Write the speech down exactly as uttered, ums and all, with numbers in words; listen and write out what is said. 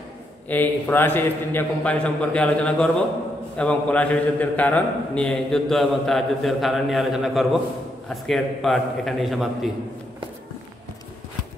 এই ফরাসি east India company সম্পর্কে আলোচনা করব এবং পলাশির যুদ্ধের কারণ নিয়ে, যুদ্ধ এবং তার যুদ্ধের কারণ নিয়ে আলোচনা করব। আজকের পাঠ এখানেই সমাপ্তি।